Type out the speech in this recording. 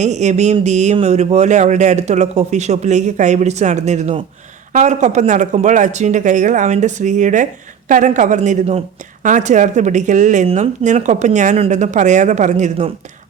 എബിയും ദിയയും ഒരുപോലെ അവളുടെ അടുത്തുള്ള കോഫി ഷോപ്പിലേക്ക് കൈപിടിച്ച് നടന്നിരുന്നു. അവർക്കൊപ്പം നടക്കുമ്പോൾ അച്ചുവിന്റെ കൈകൾ അവന്റെ സ്ത്രീയുടെ കരം കവർന്നിരുന്നു. ആ ചേർത്ത് പിടിക്കലിൽ എന്നും നിനക്കൊപ്പം ഞാനുണ്ടെന്ന് പറയാതെ പറഞ്ഞിരുന്നു.